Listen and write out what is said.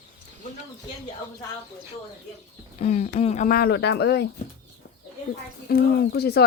มันต้องเขียนอย่าเอาผู้สาวเปิดโซ่เตรียม เอามาโหลดดำเอ้ย กูสิซอย